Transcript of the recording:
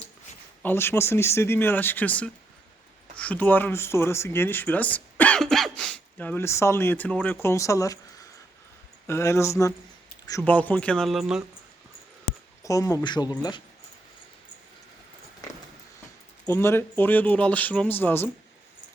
Alışmasını istediğim yer açıkçası şu duvarın üstü, orası geniş biraz. Ya böyle sal niyetine oraya konsalar en azından şu balkon kenarlarına konmamış olurlar. Onları oraya doğru alıştırmamız lazım.